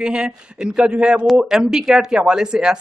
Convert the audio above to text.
हैं। इनका जो है वो MDCAT के हवाले से।